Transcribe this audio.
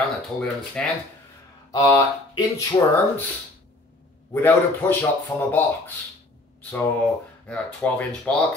I totally understand. Inchworms without a push-up from a box. So, 12-inch box.